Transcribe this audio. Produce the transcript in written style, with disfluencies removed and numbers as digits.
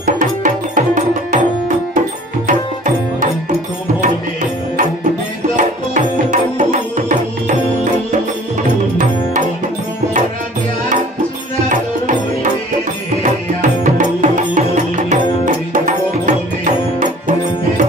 কমলে ফুটবে যখন ফুল, মন ভ্রমরা গিয়া চূড়া তোর হইবে রে আকুল। হৃদ কমলে ফুটবে।